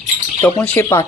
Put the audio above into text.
তখন সে পাখি।